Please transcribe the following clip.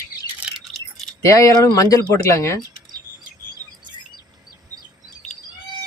தேவையான அளவு மஞ்சள் போட்டுக்கலாங்க.